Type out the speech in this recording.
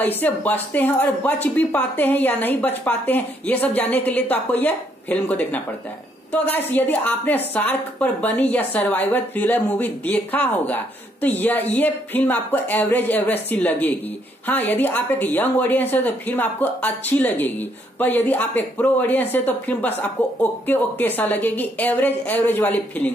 कैसे बचते हैं और बच भी पाते हैं या नहीं बच पाते हैं, ये सब जानने के लिए तो आपको ये फिल्म को देखना पड़ता है। तो गाइस यदि आपने शार्क पर बनी या survivor thriller movie देखा होगा तो ये फिल्म आपको एवरेज एवरेज सी लगेगी। हाँ, यदि आप एक यंग ऑडियंस है तो फिल्म आपको अच्छी लगेगी, पर यदि आप एक प्रो ऑडियंस है तो फिल्म बस आपको ओके ओके सा लगेगी, एवरेज एवरेज वाली फीलिंग।